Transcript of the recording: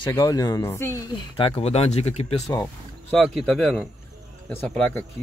Chegar olhando, ó. Sim. Tá, que eu vou dar uma dica aqui, pessoal. Só aqui, tá vendo? Essa placa aqui.